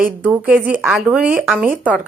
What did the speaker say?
এই 2 কেজি আলুরই আমি তরকারি।